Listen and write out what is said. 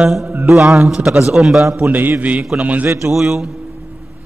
Dua tutakazoomba punde hivi, kuna mwenzetu huyu.